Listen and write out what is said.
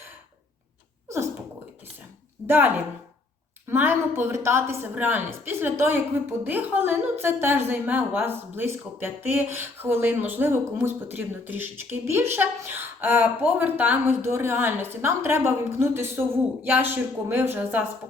Заспокоїтися. Далі. Маємо повертатися в реальність. Після того, як ви подихали, ну, це теж займе у вас близько 5 хвилин, можливо, комусь потрібно трішечки більше. Повертаємось до реальності. Нам треба вімкнути сову. Ящірку ми вже заспокоїли.